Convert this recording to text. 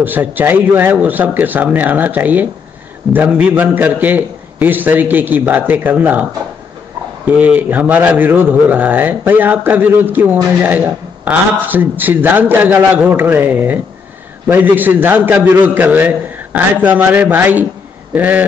सच्चाई जो है वो सबके सामने आना चाहिए। दम्भी बन करके इस तरीके की बातें करना, ये हमारा विरोध हो रहा है। भाई आपका विरोध क्यों होने जाएगा? आप सिद्धांत का गला घोट रहे हैं, वैदिक सिद्धांत का विरोध कर रहे हैं। आज तो हमारे भाई।